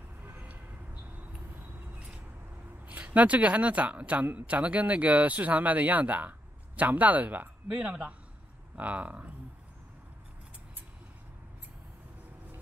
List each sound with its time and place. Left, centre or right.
0.2 s vehicle: right
2.9 s speech: right